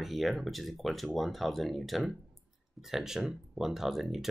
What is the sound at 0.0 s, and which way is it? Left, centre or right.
Speech, centre.